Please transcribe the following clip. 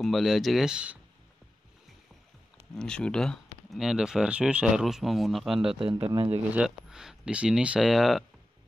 Kembali aja guys. Ini sudah. Ini ada versus, harus menggunakan data internet ya guys ya. Di sini saya.